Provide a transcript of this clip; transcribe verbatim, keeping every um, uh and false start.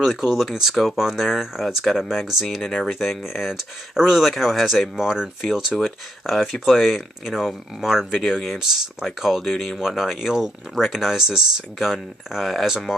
Really cool looking scope on there. Uh, it's got a magazine and everything, and I really like how it has a modern feel to it. Uh, if you play, you know, modern video games like Call of Duty and whatnot, you'll recognize this gun uh, as a modern.